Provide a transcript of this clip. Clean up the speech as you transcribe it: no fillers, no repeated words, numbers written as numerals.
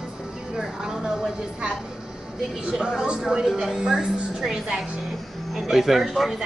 Computer. I don't know what just happened. Think you should have post-voided that first transaction and that What do you think? first transaction.